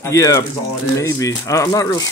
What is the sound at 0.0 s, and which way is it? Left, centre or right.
Speech, centre.